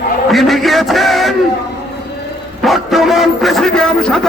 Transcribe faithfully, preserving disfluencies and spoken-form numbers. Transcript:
তিনি গিয়েছেন বর্তমান প্রেসিডিয়াম সদস্য।